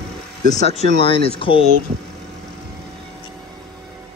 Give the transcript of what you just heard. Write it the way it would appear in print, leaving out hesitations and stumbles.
The suction line is cold.